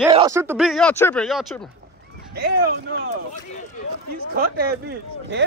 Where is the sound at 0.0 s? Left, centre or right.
Centre.